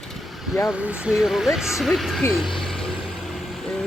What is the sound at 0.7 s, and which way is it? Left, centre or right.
Speech, centre.